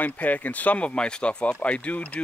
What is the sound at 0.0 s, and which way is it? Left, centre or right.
Speech, left.